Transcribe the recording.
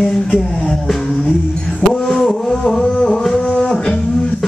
In Galilee. Whoa, who's